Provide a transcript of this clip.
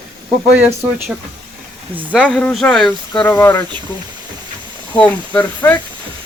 По поясочок. Загружаю в скороварочку Home Perfect.